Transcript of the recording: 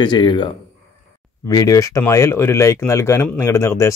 ചെയ്യുക. വീഡിയോ ഇഷ്ടമായാൽ ഒരു ലൈക്ക് നൽകാനും നിങ്ങളുടെ നിർദ്ദേശം.